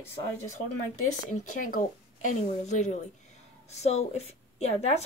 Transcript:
So I just hold him like this, and he can't go anywhere, literally. So, yeah, that's